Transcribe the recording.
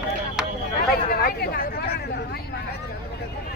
மாத்திக்கோ.